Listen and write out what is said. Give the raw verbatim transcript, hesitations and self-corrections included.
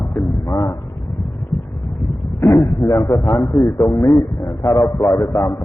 ขึ้นมา อย่างสถานที่ตรงนี้ถ้าเราปล่อยไปตาม